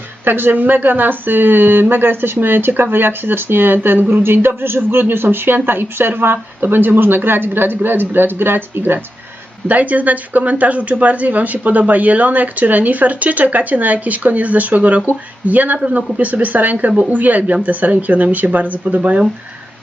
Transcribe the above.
Także mega jesteśmy ciekawe, jak się zacznie ten grudzień. Dobrze, że w grudniu są święta i przerwa, to będzie można grać, grać, grać, grać, grać i grać. Dajcie znać w komentarzu, czy bardziej Wam się podoba Jelonek, czy Renifer, czy czekacie na jakiś koniec zeszłego roku. Ja na pewno kupię sobie sarenkę, bo uwielbiam te sarenki, one mi się bardzo podobają.